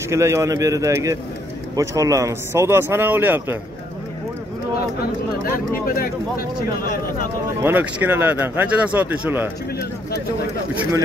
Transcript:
Echkilar yoni beridagi qo'chqorlarimiz. Savdosi qanaqa bo'lyapti? Mana kichkinalardan qanchadan sotdingiz shular? 3 million.